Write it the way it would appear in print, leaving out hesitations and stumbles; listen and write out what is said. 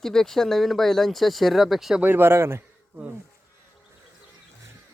पेक्षा नवीन बैलांच्या शरीरापेक्षा बैल बरा का नाही?